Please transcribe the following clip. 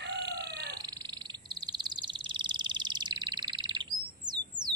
(no speech)